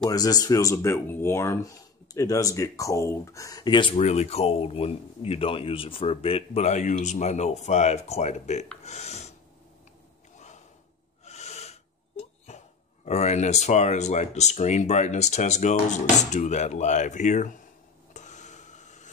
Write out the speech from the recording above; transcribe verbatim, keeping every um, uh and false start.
Whereas this feels a bit warm. It does get cold. It gets really cold when you don't use it for a bit, but I use my Note five quite a bit. All right, and as far as like the screen brightness test goes, let's do that live here.